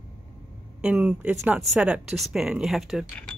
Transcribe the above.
And it's not set up to spin. You have to